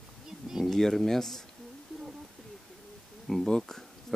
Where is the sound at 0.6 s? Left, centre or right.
Centre.